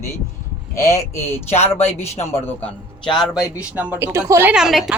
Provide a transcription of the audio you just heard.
দিই। 4/20 নাম্বার দোকান, 4/20 নাম্বার দোকান। একটু খোলেন, আমরা একটু।